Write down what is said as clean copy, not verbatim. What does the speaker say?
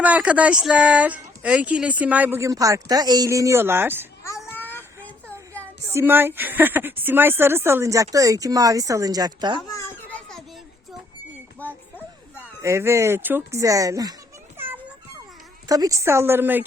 Arkadaşlar. Öykü ile Simay bugün parkta eğleniyorlar. Allah benim salıncağım çok. Simay sarı salıncakta, Öykü mavi salıncakta. Ama arkadaşlar benimki çok büyük. Baksanıza. Evet, çok güzel. Beni sallasana. Tabii ki sallarım Öykü.